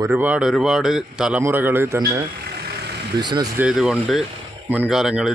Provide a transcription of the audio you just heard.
ഒരുപാട് ഒരുപാട് തലമുറകൾ തന്നെ ബിസിനസ് ചെയ്തുകൊണ്ട് മുൻകാലങ്ങളിൽ.